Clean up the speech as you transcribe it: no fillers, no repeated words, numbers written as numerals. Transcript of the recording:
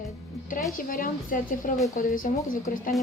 Третій варіант — це цифровий кодовий замок з використанням.